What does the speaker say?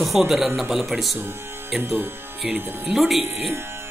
ಸಹೋದರರನ್ನ ಬಲಪಡಿಸು ಎಂದು ಹೇಳಿದನು. ಇಲ್ಲಿ ನೋಡಿ.